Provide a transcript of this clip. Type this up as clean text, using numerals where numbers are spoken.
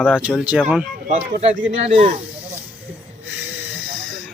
বাঁধা চলছে এখন।